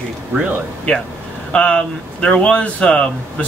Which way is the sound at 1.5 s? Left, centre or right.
Centre.